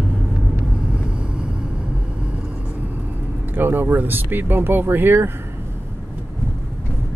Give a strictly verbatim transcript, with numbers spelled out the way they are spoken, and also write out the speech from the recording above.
Going over the speed bump over here.